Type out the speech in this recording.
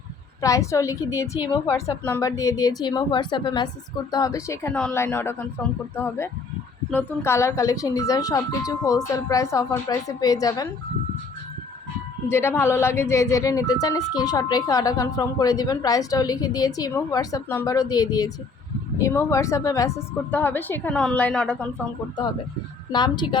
প্রাইসটাও লিখে দিয়েছি, imo WhatsApp number দিয়ে দিয়েছি। ইমো হোয়াটসঅ্যাপে মেসেজ করতে হবে, সেখানে online order confirm করতে হবে। নতুন colour, collection, design সব কিছু wholesale price, offer প্রাইসে পেয়ে যাবেন। যেটা ভালো লাগে, যে যেটা নিতে চান, স্ক্রিনশট রেখে অর্ডার কনফার্ম করে দিবেন। প্রাইসটাও লিখে দিয়েছি, ইমো হোয়াটসঅ্যাপ নাম্বারও দিয়ে দিয়েছি। ইমো হোয়াটসঅ্যাপে মেসেজ করতে হবে, সেখানে online order confirm করতে হবে। নাম, ঠিকানা।